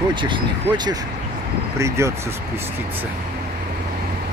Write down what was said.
Хочешь, не хочешь, придется спуститься.